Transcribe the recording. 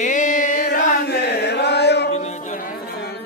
रंग।